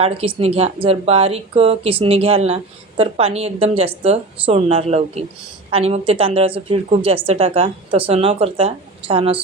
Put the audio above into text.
जाड किसणी घ्या. जर बारीक किसणी घ्याल ना तर पाणी एकदम जास्त सोडणार लौकी आणि मग ते तांदळाचं पीठ खूप जास्त टाका. तसं न करता छान असं.